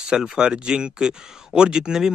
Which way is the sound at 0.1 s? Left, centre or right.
Centre.